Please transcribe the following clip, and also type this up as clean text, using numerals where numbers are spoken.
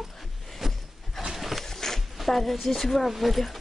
Bene, ci sicuramente.